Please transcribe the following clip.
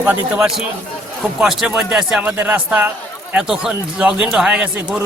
দেখতে পাচ্ছি খুব কষ্টের মধ্যে আছে। আমাদের রাস্তা এতক্ষণ জঘন্য হয়ে গেছে, গরু।